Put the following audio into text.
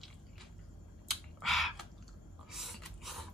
(no speech)